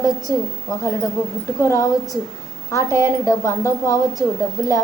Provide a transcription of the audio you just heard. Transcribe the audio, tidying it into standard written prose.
ఒకవేళ డబ్బు పుట్టుకో రావచ్చు, ఆ టయానికి డబ్బు అందకపోవచ్చు, డబ్బులు.